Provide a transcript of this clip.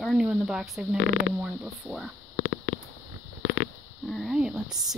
Are new in the box. They've never been worn before. All right, let's see.